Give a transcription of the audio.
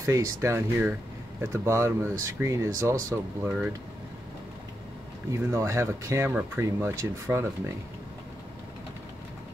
Face down here at the bottom of the screen is also blurred, even though I have a camera pretty much in front of me.